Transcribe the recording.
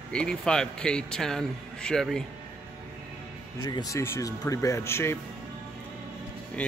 85 K10 Chevy. As you can see, she's in pretty bad shape.